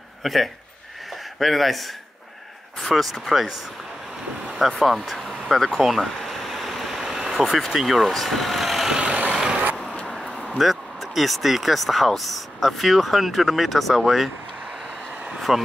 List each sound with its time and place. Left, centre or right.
0.2 s a man's voice: centre
4.7 s speech: centre
5.8 s a sound: centre
7.7 s speech: centre
8.8 s vehicle: right
10.2 s vehicle: left
10.6 s speech: centre
15.3 s vehicle: centre